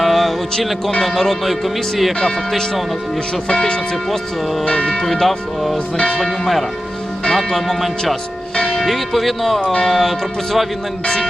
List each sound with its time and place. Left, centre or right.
0.0 s music: centre
1.0 s speech: centre
2.2 s speech: centre
4.6 s speech: left
4.9 s speech: centre